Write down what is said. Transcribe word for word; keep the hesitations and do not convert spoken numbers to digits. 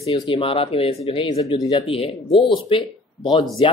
से, उसकी इमारात की वजह से जो है इज़्ज़त जो दी जाती है वो उस पर बहुत ज़्यादा।